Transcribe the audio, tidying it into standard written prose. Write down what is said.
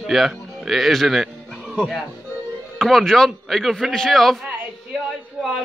Yeah, it is, isn't it? Yeah. Come on, John. Are you going to finish it off? It's yours.